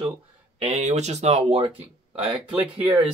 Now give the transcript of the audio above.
And it was just not working. I click here, it